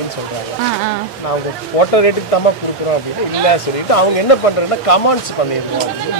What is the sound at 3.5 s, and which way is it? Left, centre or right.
Speech, left.